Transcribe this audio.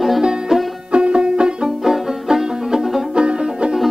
(no speech)